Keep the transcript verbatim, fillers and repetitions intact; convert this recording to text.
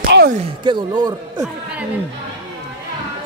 ¡Ay, qué dolor!